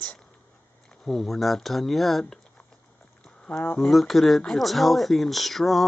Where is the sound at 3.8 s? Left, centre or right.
Centre.